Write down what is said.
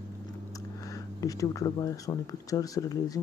Distributed by Sony Pictures, releasing.